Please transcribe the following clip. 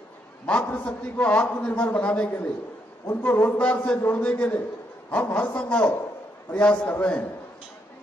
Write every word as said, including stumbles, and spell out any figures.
मातृशक्ति को आत्मनिर्भर बनाने के लिए, उनको रोजगार से जोड़ने के लिए हम हर संभव प्रयास कर रहे हैं।